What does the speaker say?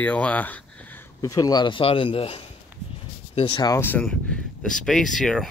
We put a lot of thought into this house and the space here.